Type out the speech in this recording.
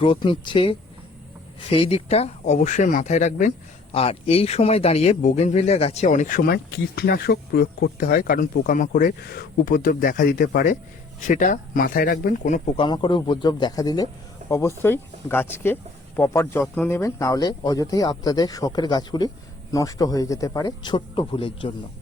Growth নিচ্ছে, সেই দিকটা অবশ্যই মাথায় রাখবেন। আর এই সময় দাঁড়িয়ে বোগেনভেলিয়া গাছে অনেক সময় কীটনাশক প্রয়োগ করতে হয়, কারণ পোকামাকড়ের উপদ্রব দেখা দিতে পারে, সেটা মাথায় রাখবেন। কোনো পোকামাকড়ের উপদ্রব দেখা দিলে অবশ্যই গাছকে প্রপার যত্ন নেবেন, নাহলে অযথাই আপনাদের শখের গাছগুলি নষ্ট হয়ে যেতে পারে ছোট্ট ভুলের জন্য।